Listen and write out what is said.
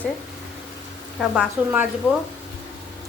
বাসন মাজবো।